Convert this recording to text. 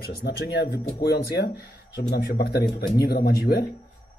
Przez naczynie, wypłukując je, żeby nam się bakterie tutaj nie gromadziły.